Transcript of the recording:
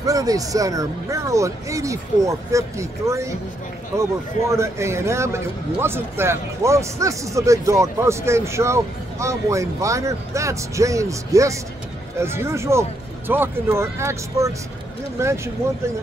Xfinity Center, Maryland 84-53 over Florida A&M. It wasn't that close. This is the Big Dog Postgame Show. I'm Wayne Viener. That's James Gist. As usual, talking to our experts. You mentioned one thing that